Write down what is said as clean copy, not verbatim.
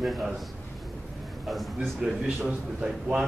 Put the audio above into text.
As these graduations, the type 1.